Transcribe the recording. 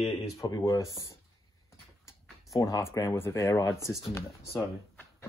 Is probably worth 4.5 grand worth of air ride system in it. So.